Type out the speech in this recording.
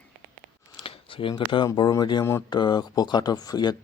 Second কথা, বড়ো মিডিয়ামত কাট অফ ইয়াত।